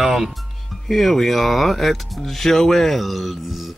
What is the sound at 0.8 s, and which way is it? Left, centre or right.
Speech, centre.